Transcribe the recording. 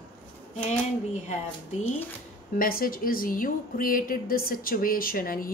And we have the message is you created this situation and